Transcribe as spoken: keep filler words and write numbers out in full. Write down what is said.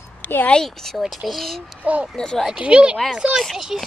Yeah, I eat swordfish. Well, that's what I do in the wild. Swordfish.